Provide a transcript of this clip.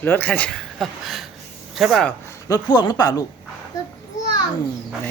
รถคัน ใช่เปล่ารถพ่วงหรือเปล่าลูก รถพ่วง ไหน